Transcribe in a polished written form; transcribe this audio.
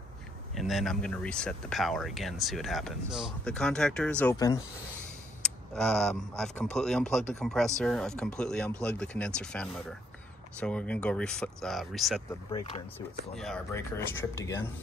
And then I'm gonna reset the power again and see what happens. So the contactor is open. I've completely unplugged the compressor. I've completely unplugged the condenser fan motor. So we're gonna go reset the breaker and see what's going on. Yeah, our breaker is tripped again.